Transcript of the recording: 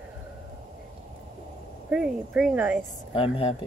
Pretty, pretty nice. I'm happy.